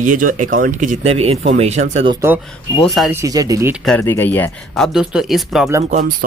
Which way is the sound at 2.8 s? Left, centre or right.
Centre.